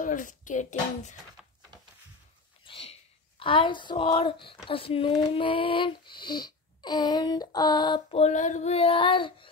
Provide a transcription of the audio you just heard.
Skating. I saw a snowman and a polar bear.